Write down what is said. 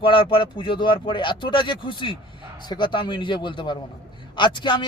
করার পরে, পুজো দেওয়ার পরে এতটা যে খুশি সে কথা আমি নিজে বলতে পারবো না। আজকে আমি।